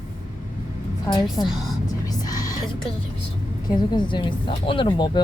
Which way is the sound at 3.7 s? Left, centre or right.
Centre.